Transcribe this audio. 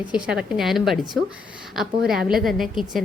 ശേഷം അതൊക്കെ ഞാനും പഠിച്ചു. അപ്പോൾ രാവിലെ തന്നെ കിച്ചൺ.